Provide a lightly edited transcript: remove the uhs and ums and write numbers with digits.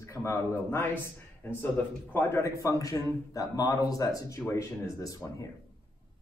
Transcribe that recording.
Come out a little nice. And so the quadratic function that models that situation is this one here.